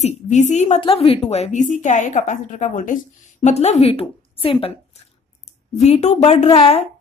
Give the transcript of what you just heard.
VC मतलब V2 है। VC क्या है? कैपेसिटर का वोल्टेज, मतलब V2। Simple, V2 बढ़ रहा है।